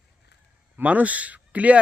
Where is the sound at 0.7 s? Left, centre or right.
Right.